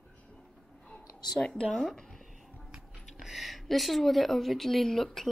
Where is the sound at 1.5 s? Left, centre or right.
Centre.